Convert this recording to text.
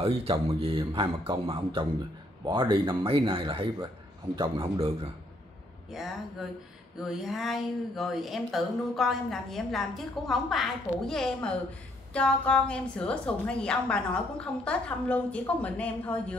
Ở với chồng mà gì hai mặt công mà ông chồng bỏ đi năm mấy nay là thấy ông chồng là không được rồi. Dạ, rồi em tự nuôi con, em làm gì em làm chứ cũng không có ai phụ với em mà cho con em sữa sùng hay gì, ông bà nội cũng không tới thăm luôn, chỉ có mình em thôi. Vừa.